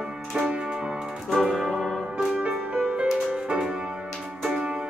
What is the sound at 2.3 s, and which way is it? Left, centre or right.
Music, right.